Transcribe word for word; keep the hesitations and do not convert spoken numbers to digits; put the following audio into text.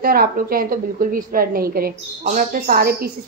और आप लोग चाहें तो बिल्कुल भी स्प्रेड नहीं करें। और मैं अपने सारे पीसेस।